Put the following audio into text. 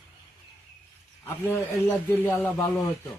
আপনি এল্লা দিলে আল্লাহ ভালো হতো।